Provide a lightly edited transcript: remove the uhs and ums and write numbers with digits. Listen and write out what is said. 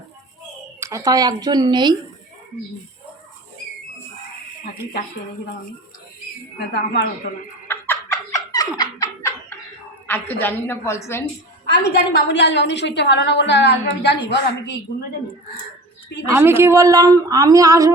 তাই একজন নেই। আজকে চারটে এনেছিলাম আমি, না তো আমার হতো না। আজকে জানি না বলছেন। আমি জানি মামুনি আজ মামুনির শরীরটা ভালো না বলে আর আসবে, আমি জানি। বল, আমি কি গুণ জানি? আমি কি বললাম, আমি আসবো।